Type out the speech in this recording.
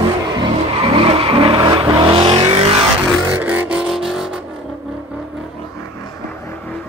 (no speech)